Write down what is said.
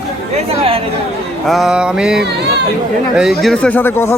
আমি এই গৃহস্থের সাথে কথা।